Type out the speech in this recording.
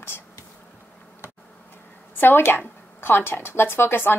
So again, content. Let's focus on